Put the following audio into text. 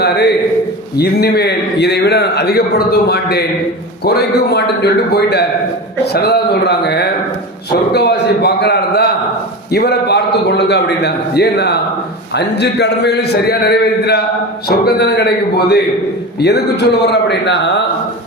இனிமேல் இதை விட அதிகப்படுத்த மாட்டேன், குறைக்கவும் மாட்டேன்னு சொல்லிட்டு போயிட்டார். சரதா சொல்றாங்க, சொர்க்கவாசி பார்க்கிறார் தான் இவரை பார்த்து கொள்ளுங்க அப்படின்னா. ஏன்னா 5 கடமைகளும் சரியா நிறைவேற்றினா சொர்க்கம் தானே கிடைக்கும் போது. எதுக்கு சொல்ல வர்ற அப்படின்னா,